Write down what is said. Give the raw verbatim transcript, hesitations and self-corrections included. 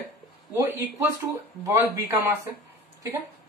वो equals to ball B का मास है, ठीक है।